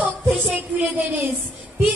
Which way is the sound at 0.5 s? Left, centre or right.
Right.